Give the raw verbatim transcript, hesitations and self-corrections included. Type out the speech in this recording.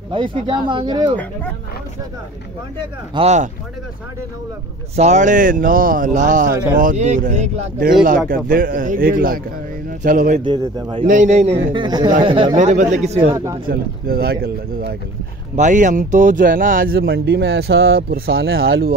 भाई इसकी क्या मांग रहे हो? हाँ साढ़े नौ लाख, बहुत दूर है। डेढ़ लाख का, एक लाख का। चलो भाई दे देते हैं भाई। नहीं नहीं नहीं, नहीं, मेरे बदले किसी और को। चलो जज़ाकल्लाह जज़ाकल्लाह। भाई हम तो जो है ना आज मंडी में ऐसा पुरसाने हाल हुआ।